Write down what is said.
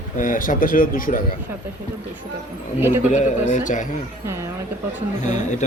27,200 টাকা। 27,200 টাকা। এটা কতটুকু আছে? চায়, হ্যাঁ। হ্যাঁ, অনেকে পছন্দ করে। হ্যাঁ, এটা।